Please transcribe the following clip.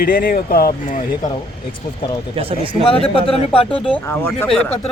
मीडियाने हे करावं, एक्सपोज करावं ते पत्र. तुम्हाला ते पत्र मी पाठवतो. तुम्ही हे पत्र.